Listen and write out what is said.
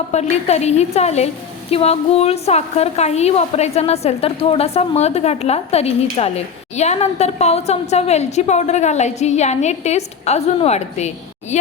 वापरली तरीही चालेल किंवा गूळ, साखर काहीही वापरायचं नसेल तर थोडासा मध घातला तरीही चालेल. यानंतर पाव चमचा वेलची पावडर घालायची, याने टेस्ट अजून वाढते.